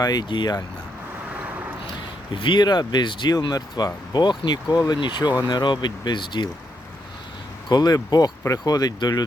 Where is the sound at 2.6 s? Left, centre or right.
Left.